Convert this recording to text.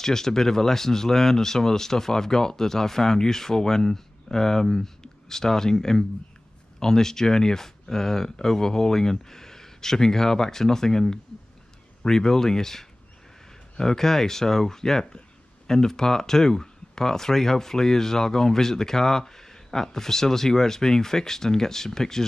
Just a bit of a lessons learned and some of the stuff I've got that I found useful when starting on this journey of overhauling and stripping a car back to nothing and rebuilding it. Okay, so yeah, end of part two. Part three hopefully is I'll go and visit the car at the facility where it's being fixed and get some pictures.